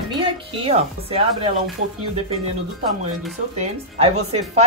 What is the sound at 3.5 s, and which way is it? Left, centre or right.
A woman's voice, centre.